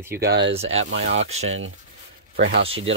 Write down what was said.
With you guys at my auction for how she did.